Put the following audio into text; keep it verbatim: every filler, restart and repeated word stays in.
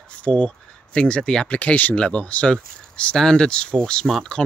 for things at the application level. So standards for smart contracts.